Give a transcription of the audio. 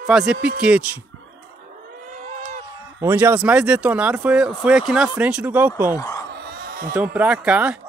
Fazer piquete. Onde elas mais detonaram foi aqui na frente do galpão. Então pra cá.